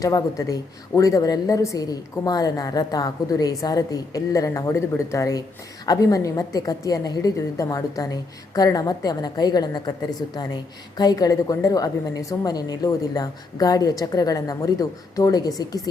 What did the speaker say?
ಕಷ್ಟವಾಗುತ್ತದೆ. ಉಳಿದವರೆಲ್ಲರೂ ಸೇರಿ ಕುಮಾರನ ರಥ, ಕುದುರೆ, ಸಾರಥಿ ಎಲ್ಲರನ್ನ ಹೊಡೆದು ಬಿಡುತ್ತಾರೆ. ಅಭಿಮನ್ಯು ಮತ್ತೆ ಕತ್ತಿಯನ್ನು ಹಿಡಿದು ಯುದ್ಧ ಮಾಡುತ್ತಾನೆ. ಕರ್ಣ ಮತ್ತೆ ಅವನ ಕೈಗಳನ್ನು ಕತ್ತರಿಸುತ್ತಾನೆ. ಕೈ ಕಳೆದುಕೊಂಡರೂ ಅಭಿಮನ್ಯು ಸುಮ್ಮನೆ ನಿಲ್ಲುವುದಿಲ್ಲ. ಗಾಡಿಯ ಚಕ್ರಗಳನ್ನು ಮುರಿದು ತೋಳಿಗೆ ಸಿಕ್ಕಿಸಿ.